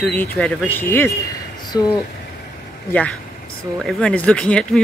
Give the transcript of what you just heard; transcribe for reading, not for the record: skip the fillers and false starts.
To reach wherever she is. So yeah, so everyone is looking at me.